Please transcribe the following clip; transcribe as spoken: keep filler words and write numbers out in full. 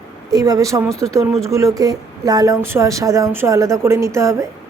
এইভাবে সমস্ত তরমুজগুলোকে লাল অংশ আর সাদা অংশ আলাদা করে নিতে হবে।